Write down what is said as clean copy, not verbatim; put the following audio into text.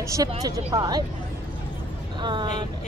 Ship to depart.